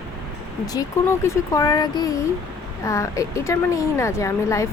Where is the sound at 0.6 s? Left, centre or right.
Centre.